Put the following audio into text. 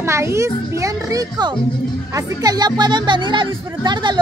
Maíz bien rico. Así que ya pueden venir a disfrutar de los